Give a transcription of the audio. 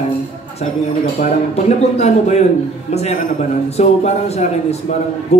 Sabi nga nila, parang pag napuntahan mo ba yun, masaya ka na ba nun? So parang sa akin is parang go.